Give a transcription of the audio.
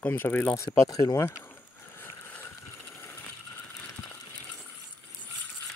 Comme j'avais lancé pas très loin.